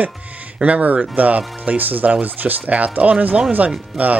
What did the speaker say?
Remember the places that I was just at. Oh, and as long as I'm